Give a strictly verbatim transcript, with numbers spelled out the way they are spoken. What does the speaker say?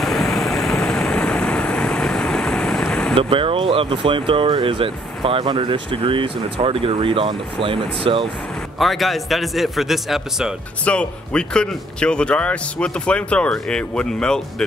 The barrel of the flamethrower is at five hundred-ish degrees, and it's hard to get a read on the flame itself. All right guys, that is it for this episode. So we couldn't kill the dry ice with the flamethrower. It wouldn't melt.